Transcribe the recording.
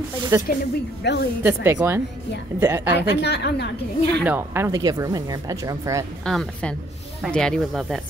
But it's gonna be really expensive. This big one? Yeah. I don't think I'm not getting it. No, I don't think you have room in your bedroom for it. Finn, Daddy would love that.